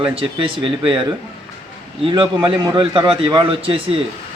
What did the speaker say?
అని చెప్పేసి వెళ్ళిపోయారు. ఈలోపు మళ్ళీ 3 రోజుల తర్వాత ఇవాళ వచ్చేసి.